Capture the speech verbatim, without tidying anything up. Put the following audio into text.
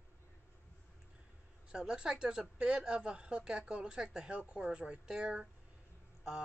So it looks like there's a bit of a hook echo. It looks like the Hellcore is right there. Uh,